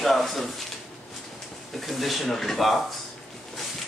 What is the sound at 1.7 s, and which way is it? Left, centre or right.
Speech, centre.